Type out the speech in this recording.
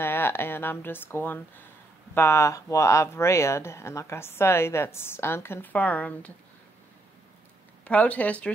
That, and I'm just going by what I've read, and like I say, that's unconfirmed. Protesters